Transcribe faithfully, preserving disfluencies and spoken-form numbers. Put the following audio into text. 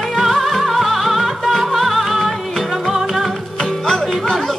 Ay, Ramona.